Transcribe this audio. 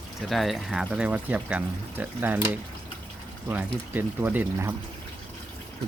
จะได้หาตัวเลขว่าเทียบกัน จะได้เลข ตัวไหนที่เป็นตัวเด่นนะครับ